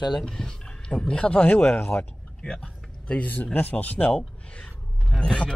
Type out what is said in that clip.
Die gaat wel heel erg hard. Ja. Deze is best wel snel. Ja, deze.